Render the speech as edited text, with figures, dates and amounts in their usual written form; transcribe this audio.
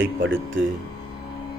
படுத்து.